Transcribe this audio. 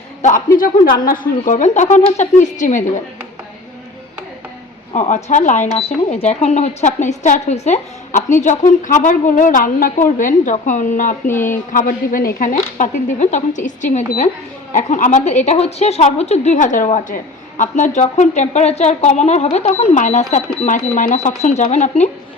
তো আপনি যখন রান্না শুরু করবেন তখন হচ্ছে আপনি স্টিমে দেবেন। ও আচ্ছা, লাইন আসেনি। এই যে এখন হচ্ছে আপনার স্টার্ট হয়েছে। আপনি যখন খাবারগুলো রান্না করবেন, যখন আপনি খাবার দিবেন, এখানে পাতিল দিবেন, তখন স্টিমে দিবেন। এখন আমাদের এটা হচ্ছে সর্বোচ্চ 2000 ওয়াটের। আপনার যখন টেম্পারেচার কমানোর হবে তখন মাইনাস অপশন যাবেন আপনি।